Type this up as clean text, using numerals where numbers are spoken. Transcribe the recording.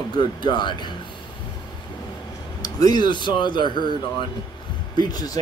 Good God. These are songs I heard on Beaches.